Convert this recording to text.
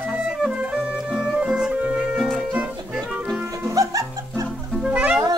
(no speech)